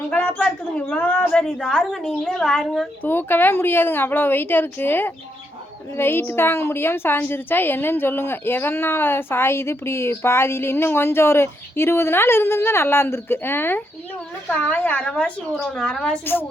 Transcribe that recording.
அங்கலாப்பா இருக்குதுங்க. இவ்வளோ பேர் இது யாருங்க, நீங்களே வாருங்க. தூக்கவே முடியாதுங்க, அவ்வளோ வெயிட்டாக இருக்குது. வெயிட் தாங்க முடியாமல் சாஞ்சிருச்சா என்னன்னு சொல்லுங்கள். எதனால் சாயுது இப்படி பாதியில்? இன்னும் கொஞ்சம் ஒரு 20 நாள் இருந்திருந்தா நல்லா இருந்திருக்கு. இல்லை, இன்னும் காய் அரைவாசி ஊறணும், அரைவாசி தான்.